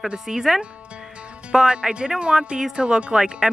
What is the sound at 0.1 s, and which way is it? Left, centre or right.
Speech, centre.